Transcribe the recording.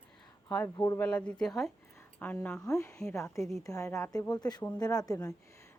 হয় ভোরবেলা দিতে হয়, আর না হয় রাতে দিতে হয়। রাতে বলতে সন্ধে রাতে নয়,